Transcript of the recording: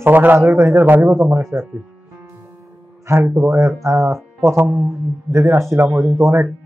সবার সাথে আন্তরিকতা নিজের বাড়ির মতো মনে হচ্ছে আর কি। তাই তো প্রথম যেদিন আসছিলাম ওই দিন তো অনেক।